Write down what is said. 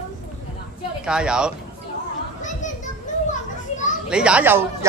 加油！你也又。